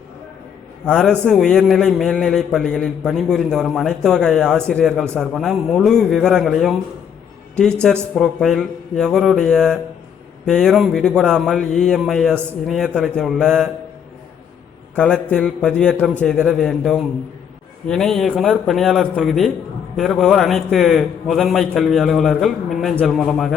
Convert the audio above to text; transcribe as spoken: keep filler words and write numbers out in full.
அரசு உயர்நிலை, மேல்நிலை பள்ளிகளில் பணிபுரிந்து வரும் அனைத்து வகை ஆசிரியர்கள் சார்பான முழு விவரங்களையும் டீச்சர்ஸ் ப்ரொஃபைல் எவருடைய பெயரும் விடுபடாமல் இஎம்ஐஎஸ் இணையதளத்தில் உள்ள களத்தில் பதிவேற்றம் செய்திட வேண்டும். இணை இயக்குனர் பணியாளர் தொகுதி பெறுபவர் அனைத்து முதன்மை கல்வி அலுவலர்கள் மின்னஞ்சல் மூலமாக.